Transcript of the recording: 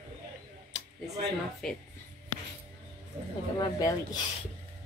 This is my fit. Look at my belly.